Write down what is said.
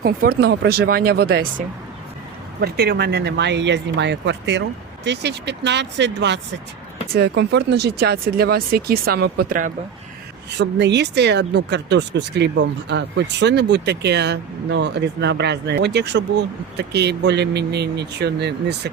Комфортного проживання в Одесі? Квартири у мене немає, я знімаю квартиру. Тисяч 15-20. Це комфортне життя, це для вас які саме потреби? Щоб не їсти одну картошку з хлібом, а хоч що-небудь таке, ну, різнообразне. Одяг, щоб був такий більш-менш нічого не.